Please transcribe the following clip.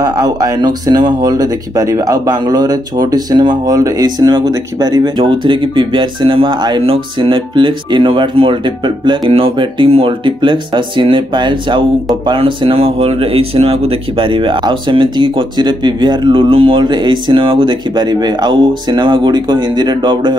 ଆଉ INOX cinema ହଲରେ ଦେଖିପାରିବେ। ଆଉ ବାଙ୍ଗାଲୋରରେ 6ଟି ସିନେମା ହଲରେ ଏହି ସିନେମାକୁ ଦେଖିପାରିବେ, ଯୋଉଥିରେ କି PVR cinema, INOX, Cineplex, Innovate multiplex, innovative multiplex, Cinepiles ଆଉ ଗୋପାଳନ ସିନେମା ହଲରେ ଏହି ସିନେମାକୁ ଦେଖିପାରିବେ। ଆଉ ସେମିତିକି କୋଚିରେ PVR Lulu ମଲରେ ଏହି ସିନେମାକୁ ଦେଖିପାରିବେ। ଆଉ ସିନେମା ଗୁଡ଼ିକ ହିନ୍ଦୀରେ ଡବ୍ଡ।